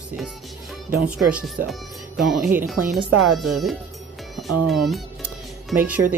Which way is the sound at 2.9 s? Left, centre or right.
Centre.